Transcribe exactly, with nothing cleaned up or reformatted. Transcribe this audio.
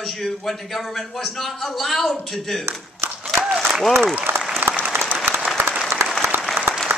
You what the government was not allowed to do. Whoa.